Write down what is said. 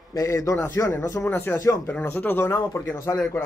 Donaciones, no somos una asociación, pero nosotros donamos porque nos sale del corazón.